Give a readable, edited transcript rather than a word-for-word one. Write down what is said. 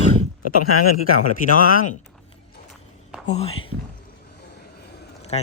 ก็ต้องหาเงินคือเก่าหั้นแหละพี่น้อง โอ้ย ใกล้